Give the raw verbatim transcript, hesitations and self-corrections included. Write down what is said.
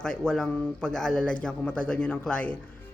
Walang pag-aalala dyan kung matagal nyo ng client.